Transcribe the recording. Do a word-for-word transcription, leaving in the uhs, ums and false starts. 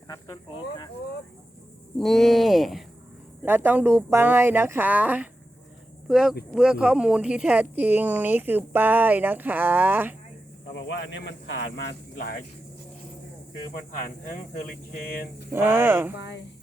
ครับต้นโอ๊กนะ นี่ เราต้องดูป้ายนะคะ เพื่อเพื่อข้อมูลที่แท้จริงนี่คือป้ายนะคะ เราบอกว่าอันนี้มันผ่านมาหลาย คือมันผ่านทั้งเฮอริเคน อ่า ไป